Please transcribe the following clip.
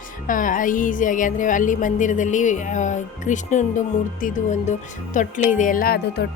ಈಸಿಯಾಗಿ, ಅಂದರೆ ಅಲ್ಲಿ ಮಂದಿರದಲ್ಲಿ ಕೃಷ್ಣಂದು ಮೂರ್ತಿದು ಒಂದು ತೊಟ್ಲು ಇದೆಯಲ್ಲ, ಅದು.